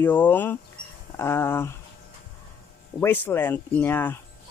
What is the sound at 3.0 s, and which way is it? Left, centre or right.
Speech, centre.